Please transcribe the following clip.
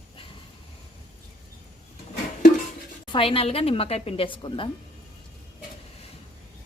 ఫైనల్గా నిమ్మకాయ పిండేసుకుందాం.